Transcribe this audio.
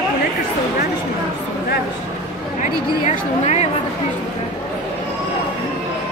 Полека ще се удавиш, ще се удавиш. Айде, иди яш луна, ела да пиеш вода.